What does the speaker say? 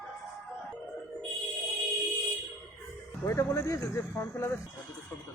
ওইটা বলে দিয়েছে যে ফর্ম ফিল আপের।